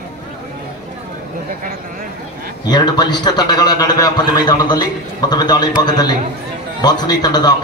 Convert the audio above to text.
ಎರಡು ಬಲಿಷ್ಠ ತಂಡಗಳ ನಡುವೆ ಪಂದ್ಯ ಮೈದಾನದಲ್ಲಿ ಮತ್ತು ದಾಳಿ ಭಾಗದಲ್ಲಿ ಬಾಚನಿ ತಂಡದ.